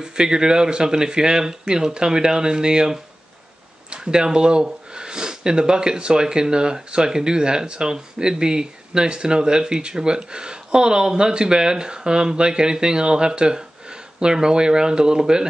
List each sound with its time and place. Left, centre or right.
0.0 s speech: right